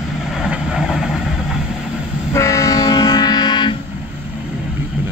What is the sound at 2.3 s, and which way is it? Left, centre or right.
Train, centre.